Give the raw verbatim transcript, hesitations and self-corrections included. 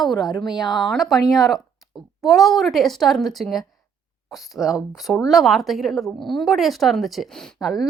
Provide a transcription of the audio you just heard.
ஒரு அருமையான பணியாரம். அவ்வளோ ஒரு டேஸ்ட்டாக இருந்துச்சுங்க. சொல்ல வார்த்தைகள் இல்லை, ரொம்ப டேஸ்ட்டாக இருந்துச்சு. நல்லா.